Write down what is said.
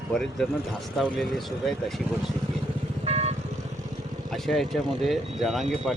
बरेच जण धास्तावलेले सुद्धा आहेत, अशी परिस्थिती आहे. अशा याच्यामध्ये जरांगे पाटील.